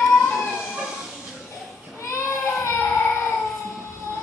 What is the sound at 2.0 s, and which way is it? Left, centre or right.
Child singing, left.